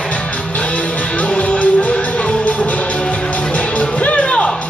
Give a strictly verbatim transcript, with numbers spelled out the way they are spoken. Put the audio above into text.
Nu då!